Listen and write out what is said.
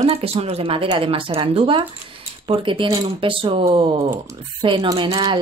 Que son los de madera de Massaranduba, porque tienen un peso fenomenal.